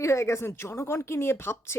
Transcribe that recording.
হয়ে গেছেন, জনগণকে নিয়ে ভাবছে।